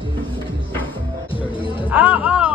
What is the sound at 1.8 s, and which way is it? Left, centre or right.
Music, centre.